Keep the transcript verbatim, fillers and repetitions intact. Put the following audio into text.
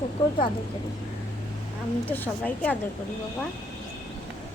তোকেও তো আদর করি, আমি তো সবাইকে আদর করি বাবা।